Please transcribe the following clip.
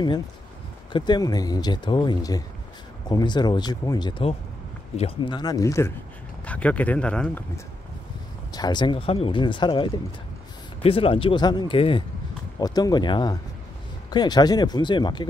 그 때문에 이제 더 이제 고민스러워지고 이제 더 이제 험난한 일들을 다 겪게 된다라는 겁니다. 잘 생각하면 우리는 살아가야 됩니다. 빚을 안 지고 사는 게 어떤 거냐? 그냥 자신의 분수에 맞게.